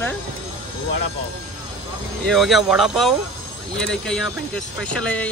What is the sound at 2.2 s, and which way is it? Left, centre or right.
Speech, centre.